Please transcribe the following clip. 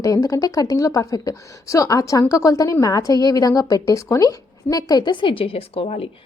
ఎందుకంటే కటింగ్లో perfect. So ఆ చంక కొలతని మ్యాచ్ అయ్యే విధంగా పెట్టేసుకొని నెక్ అయితే సెట్ చేసేసుకోవాలి.